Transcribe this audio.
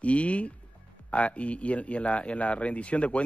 Y en la rendición de cuentas.